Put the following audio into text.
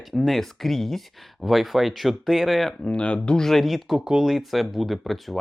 Не скрізь, Wi-Fi 4 дуже рідко коли це буде працювати.